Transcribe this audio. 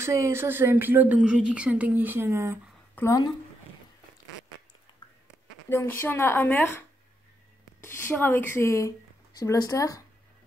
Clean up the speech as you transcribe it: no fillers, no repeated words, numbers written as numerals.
Ça c'est un pilote, donc je dis que c'est un technicien clone. Donc ici on a Hammer qui tire avec ses blasters.